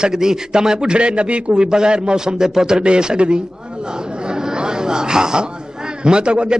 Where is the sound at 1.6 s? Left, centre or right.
Right.